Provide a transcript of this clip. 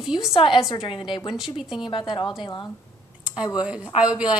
If you saw Ezra during the day, wouldn't you be thinking about that all day long? I would. I would be like,